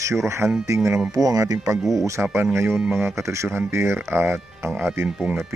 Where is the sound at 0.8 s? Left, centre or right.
Right.